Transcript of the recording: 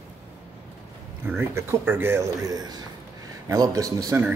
All right, the Cooper Gallery is. I love this in the center.